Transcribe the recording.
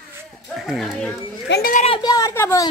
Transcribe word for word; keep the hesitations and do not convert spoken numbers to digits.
ரெண்டு பேரும் அப்படியே ஓரத்துல போதும்.